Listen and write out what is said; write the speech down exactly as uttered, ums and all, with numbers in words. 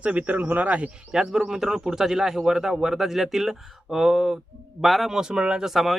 वितरण होणार आहे. याचबरोबर मित्रांनो, पुढचा जिल्हा आहे वर्धा. वर्धा जिल्ह्यातील बारा महसूल मंडळांचा समावेश.